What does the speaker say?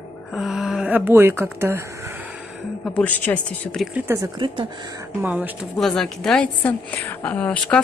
Обои как-то по большей части все прикрыто, закрыто. Мало что в глаза кидается. Шкаф.